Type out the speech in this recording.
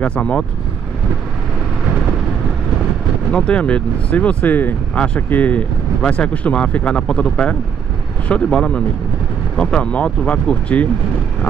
Essa moto. Não tenha medo. Se você acha que vai se acostumar a ficar na ponta do pé, show de bola, meu amigo. Compra a moto, vai curtir.